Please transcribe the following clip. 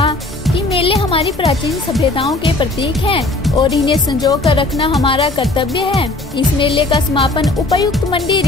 कि मेले हमारी प्राचीन सभ्यताओं के प्रतीक हैं और इन्हें संजो कर रखना हमारा कर्तव्य है। इस मेले का समापन उपायुक्त मंडी।